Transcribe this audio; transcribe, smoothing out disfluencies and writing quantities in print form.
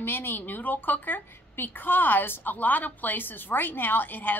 Mini noodle cooker because a lot of places right now it has